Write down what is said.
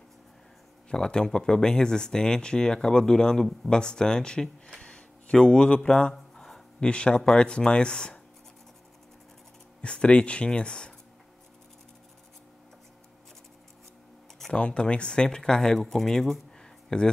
Que ela tem um papel bem resistente e acaba durando bastante, que eu uso para lixar partes mais estreitinhas. Então também sempre carrego comigo. Às vezes